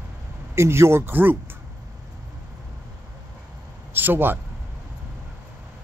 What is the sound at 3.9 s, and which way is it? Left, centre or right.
Speech, right.